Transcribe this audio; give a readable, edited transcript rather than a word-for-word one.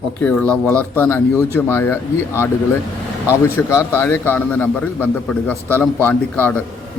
ഒക്കെയുള്ള വളർത്താൻ അനുയോജ്യമായ ഈ ആടുകളെ ആവശ്യക്കാർ താഴെ കാണുന്ന നമ്പറിൽ ബന്ധപ്പെടുക. സ്ഥലം പാണ്ടിക്കാട്.